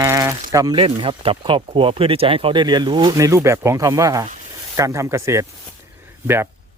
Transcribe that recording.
ทำเล่นครับกับครอบครัวเพื่อที่จะให้เขาได้เรียนรู้ในรูปแบบของคำว่าการทำเกษตร แบบ